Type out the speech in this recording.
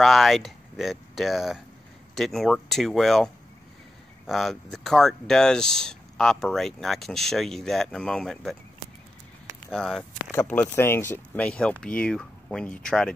Tried that didn't work too well. The cart does operate, and I can show you that in a moment, but a couple of things that may help you when you try to